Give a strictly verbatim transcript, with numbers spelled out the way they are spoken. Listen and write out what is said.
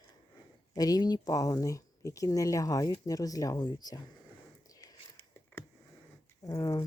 Рівні пагони, які не лягають, не розлягуються. Е,